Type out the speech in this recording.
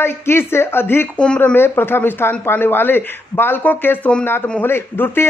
21 से अधिक उम्र में प्रथम स्थान पाने वाले बालकों के सोमनाथ मोहले, द्वितीय।